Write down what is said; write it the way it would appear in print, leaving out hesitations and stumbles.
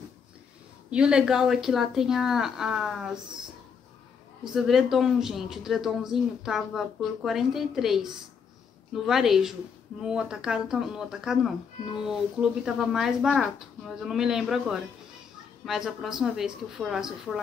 E o legal é que lá tem os edredom, gente. O edredomzinho tava por 43 no varejo. No atacado não. No clube tava mais barato, mas eu não me lembro agora. Mas a próxima vez que eu for lá, se eu for lá